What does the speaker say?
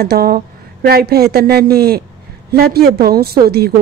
သော ရိုင်ဖယ်သေနတ်နှင့် လက်ပစ်ဗုံးဆိုသည်ကို။